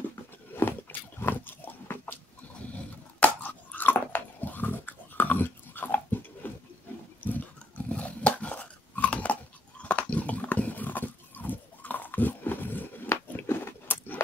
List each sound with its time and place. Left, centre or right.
0.9 s a sound: left
1.2 s pig: left
3.2 s chewing: left
7.2 s dog: left